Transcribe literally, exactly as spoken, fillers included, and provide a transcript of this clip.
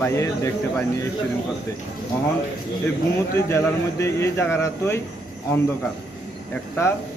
বাইরে দেখতে পাইনি অ্যাক্সিডেন্ট করতে। এখন এই গোমতী জেলার মধ্যে এই জায়গাটাতেই অন্ধকার একটা।